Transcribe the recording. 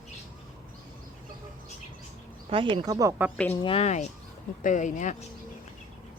เพราะเห็นเขาบอกว่าเป็นง่ายต้นเตยเนี่ย